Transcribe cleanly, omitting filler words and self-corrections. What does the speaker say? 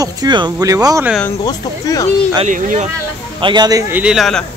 Tortue, hein. Vous voulez voir une grosse tortue, hein? Oui. Allez, on y va. Regardez, il est là, là.